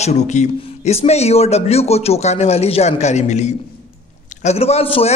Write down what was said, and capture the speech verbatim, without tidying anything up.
शुरू की। इसमें ई ओ डब्ल्यू को चौंकाने वाली जानकारी मिली। अग्रवाल सोया।